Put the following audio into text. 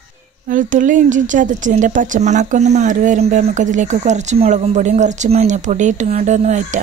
വെളുത്തുള്ളി ഇഞ്ചിയും ചതച്ചതിന്റെ പച്ചമണമൊക്കെ ഒന്ന് മാറി വരുമ്പോൾ നമുക്കതിലേക്ക് കുറച്ച് മുളകും പൊടിയും കുറച്ച് മഞ്ഞൾപ്പൊടിയും ഇട്ടുകൊണ്ട് ഒന്ന് വഴറ്റാം.